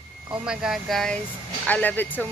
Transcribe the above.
Oh my god, guys, I love it so